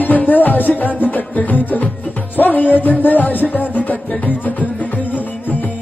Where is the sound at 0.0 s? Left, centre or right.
Left.